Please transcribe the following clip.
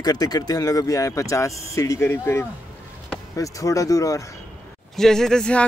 करते करते हम लोग अभी आए 50 सीढ़ी करीब करीब, बस थोड़ा दूर और। जैसे तैसे आ।